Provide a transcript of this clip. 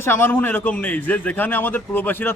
আমার মনে হয় এরকম নেই যে যেখানে আমাদের প্রবাসীরা।